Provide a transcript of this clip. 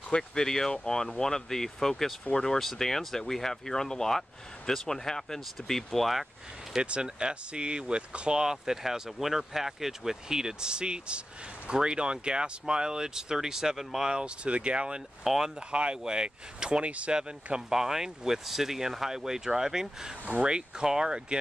Quick video on one of the Focus four-door sedans that we have here on the lot. This one happens to be black. It's an SE with cloth. It has a winter package with heated seats. Great on gas mileage, 37 miles to the gallon on the highway, 27 combined with city and highway driving. Great car. Again,